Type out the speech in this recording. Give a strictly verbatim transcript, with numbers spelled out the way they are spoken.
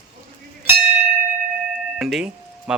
అండి. మా.